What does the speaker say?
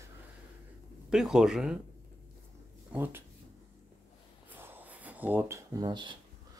Прихожая. Вот вход у нас.